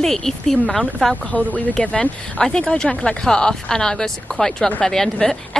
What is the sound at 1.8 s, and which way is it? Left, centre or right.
Speech, left.